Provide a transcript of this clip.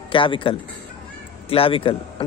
Clavicle.